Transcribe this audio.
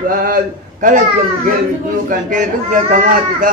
కలస్య ముఖే Vishnu కంఠే Rudra సమాపిత.